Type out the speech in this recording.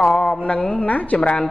អមនឹងណាចម្រើន។